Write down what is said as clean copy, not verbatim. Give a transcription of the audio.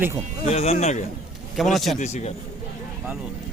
আলাইকুম। কেমন আছেন? ভালো।